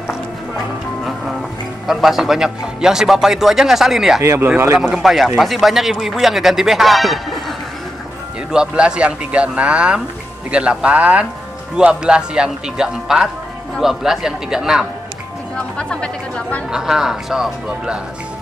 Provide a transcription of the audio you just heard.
Kan pasti banyak yang si bapak itu aja nggak salin ya? Dari Iya, belum salin. pertama gempa ya. Iya. Pasti banyak ibu-ibu yang nggak ganti BH. Jadi 12 yang 36, 38, 12 yang 34, 12 yang 36. 34 sampai 38. Ah, sok 12.